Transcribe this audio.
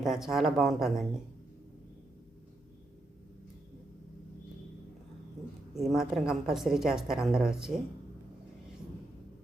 చాలా బాగుంటుందండి. ఇది మాత్రం కంపల్సరీ చేస్తారు అందరూ వచ్చి.